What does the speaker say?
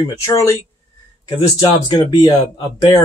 Prematurely, because this job's going to be a bear.